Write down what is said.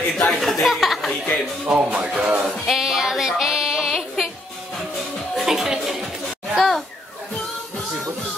It died the day he came. Oh my god. A L N A. Go.